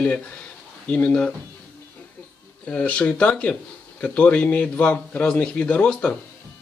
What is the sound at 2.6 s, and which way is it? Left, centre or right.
A man's voice, centre.